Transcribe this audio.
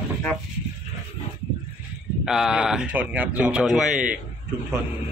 ครับ ชุมชนครับ ชุมชน เรามาช่วยชุมชน